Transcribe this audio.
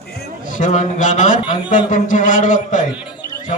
शेवण गाणार अंकल तुमची वाट बघताय.